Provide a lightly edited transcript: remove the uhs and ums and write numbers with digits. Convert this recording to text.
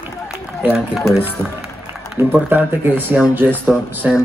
E anche questo. L'importante è che sia un gesto sempre.